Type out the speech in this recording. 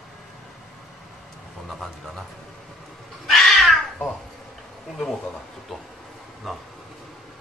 こんな感じかな。あ、飛んでもうたな、ちょっとな。